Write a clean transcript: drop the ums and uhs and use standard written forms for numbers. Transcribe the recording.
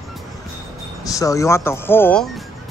So you want the hole.